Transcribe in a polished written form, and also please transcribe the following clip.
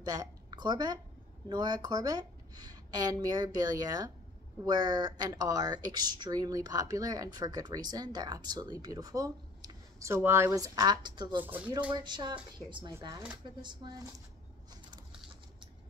Corbett, Nora Corbett, and Mirabilia were and are extremely popular, and for good reason. They're absolutely beautiful. So while I was at the local needle workshop, here's my bag for this one.